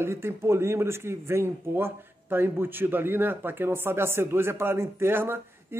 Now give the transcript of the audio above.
Ali tem polímeros que vem em pó, está embutido ali, né? Para quem não sabe, a C2 é para área interna e